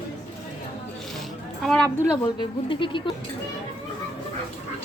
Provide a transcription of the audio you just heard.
আমার আব্দুল্লাহ বলবে ভূত দেখে কি।